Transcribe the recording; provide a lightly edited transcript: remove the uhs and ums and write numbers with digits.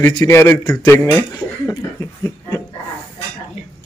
Drijine arep dudeng nih.